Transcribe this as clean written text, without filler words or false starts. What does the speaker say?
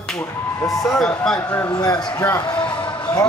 For. Yes, sir. Gotta fight for every last drop.